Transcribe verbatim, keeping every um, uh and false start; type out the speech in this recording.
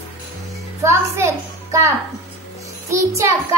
Fox said, "Come." Teacher.